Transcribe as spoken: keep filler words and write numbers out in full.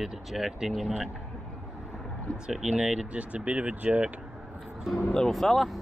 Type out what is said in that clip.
A jerk, didn't you, mate? That's what you needed, just a bit of a jerk. Little fella.